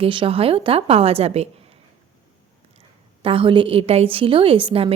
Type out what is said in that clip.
সহায়তা পাওয়া যাবে। তাহলে এটাই ছিল এস নামের।